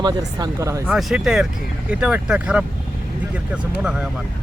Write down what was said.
নামাজের স্থান করা হয়েছে। হ্যাঁ, সেটাই আর কি, এটাও একটা খারাপ দিকের কাছে মনে হয় আমার।